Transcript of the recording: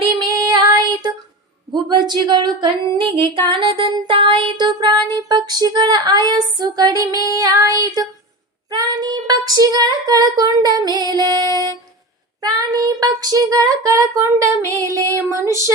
ಕಡಿಮೆಯಾಯಿತು. ಗುಬ್ಬಚ್ಚಿಗಳು ಕಣ್ಣಿಗೆ ಕಾಣದಂತಾಯಿತು. ಪ್ರಾಣಿ ಪಕ್ಷಿಗಳ ಆಯಸ್ಸು ಕಡಿಮೆಯಾಯಿತು. ಪ್ರಾಣಿ ಪಕ್ಷಿಗಳ ಕಳಕೊಂಡ ಮೇಲೆ, ಪ್ರಾಣಿ ಪಕ್ಷಿಗಳ ಕಳಕೊಂಡ ಮೇಲೆ ಮನುಷ್ಯ.